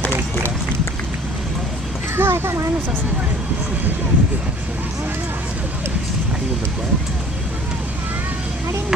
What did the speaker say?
No, I thought mine was awesome. Oh, yeah. In the butt. I didn't.